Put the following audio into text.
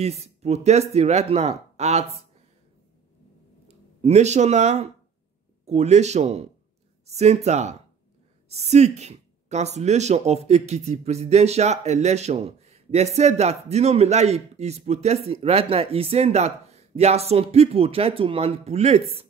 Is protesting right now at National Collation Center, seek cancellation of Ekiti presidential election. They said that Dino Melaye is protesting right now. He's saying that there are some people trying to manipulate.